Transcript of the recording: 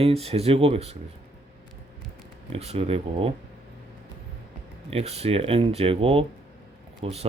세제곱 x죠. x가 되고 x의 n제곱.